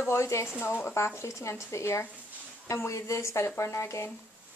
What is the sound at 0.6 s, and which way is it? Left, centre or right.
A woman's voice, left.